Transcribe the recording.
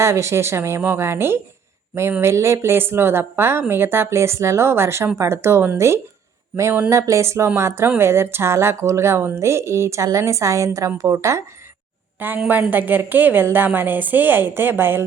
విశేషమేమో కానీ మేము వెళ్ళే ప్లేస్లో తప్ప మిగతా ప్లేస్లలో వర్షం పడుతూ ఉంది. మేము ఉన్న ప్లేస్లో మాత్రం వెదర్ చాలా కూల్గా ఉంది. ఈ చల్లని సాయంత్రం పూట ట్యాంక్ బండ్ దగ్గరికి వెళ్దామనేసి అయితే.